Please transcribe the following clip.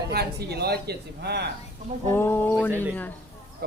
2475 โอ้ นี่ไง